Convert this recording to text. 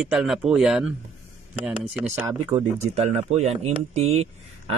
Digital na po yan. Yan ang sinasabi ko, digital na po yan. MT.